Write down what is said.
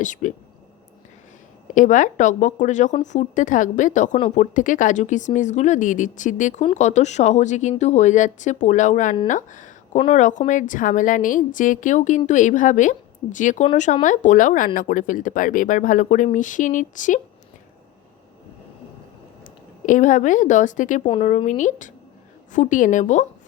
আসবে। এবার টকবক করে যখন ফুটতে থাকবে তখন ওপর থেকে কাজু কিশমিশগুলো দিয়ে দিচ্ছি। দেখুন কত সহজে কিন্তু হয়ে যাচ্ছে পোলাও রান্না, কোনো রকমের ঝামেলা নেই। যে কেউ কিন্তু এইভাবে যে কোনো সময় পোলাও রান্না করে ফেলতে পারবে। এবার ভালো করে মিশিয়ে নিচ্ছি। এইভাবে 10 থেকে 15 মিনিট ফুটিয়ে নেব।